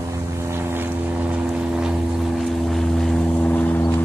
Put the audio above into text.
(no speech)